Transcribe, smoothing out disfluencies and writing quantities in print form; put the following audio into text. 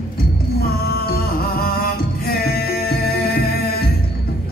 มากแท้